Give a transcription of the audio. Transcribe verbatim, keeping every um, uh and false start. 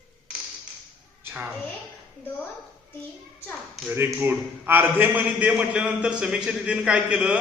छान. एक, दोन, तीन, चार. Very good. अर्धे मणी दे म्हटल्यानंतर समीक्षा दिदीने काय केलं?